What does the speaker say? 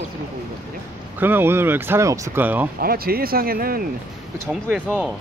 것으로 보이거든요. 그러면 오늘 왜 이렇게 사람이 없을까요? 아마 제 예상에는 그 정부에서